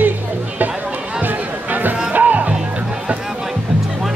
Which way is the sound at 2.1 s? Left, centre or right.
Right.